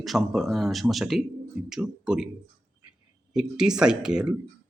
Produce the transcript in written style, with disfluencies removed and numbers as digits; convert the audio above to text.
সমস্যাটি একটু পড়ি। একটি সাইকেল।